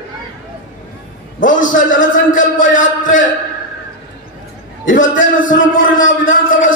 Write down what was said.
ಬಹುಶಃ ಜನಸಂಕಲ್ಪ ಯಾತ್ರೆ ಇವತ್ತೇನು ಸುರಪುರಿನ ವಿಧಾನಸಭಾ.